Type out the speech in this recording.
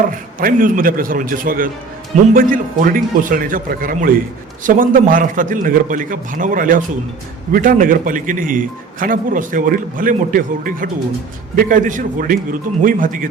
Prime न्यूजमध्ये आपल्या सर्वांचे स्वागत. मुंबईतील होर्डिंग कोसळण्याच्या प्रकारामुळे सबंध महाराष्ट्रातील नगरपालिका भानावर आल्या असून विटा नगरपालिकेनेही खानापूर रस्त्यावरील भले मोठे होर्डिंग हटवून बेकायदेशीर होर्डिंग विरुद्ध मोहीम हाती घेतली.